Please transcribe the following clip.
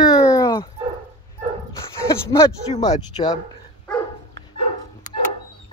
Girl. That's much too much, Chub.